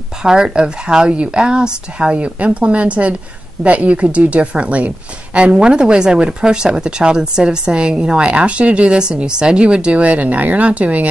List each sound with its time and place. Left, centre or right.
0.2 s a woman's voice: centre